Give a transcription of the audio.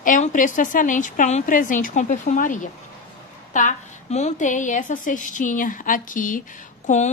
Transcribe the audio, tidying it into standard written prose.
É um preço excelente para um presente com perfumaria, tá? Montei essa cestinha aqui com